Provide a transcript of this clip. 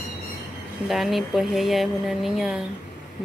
Dani, pues ella es una niña.